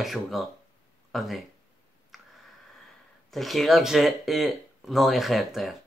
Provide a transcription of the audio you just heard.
Sugar. Tequila J i Nori heter.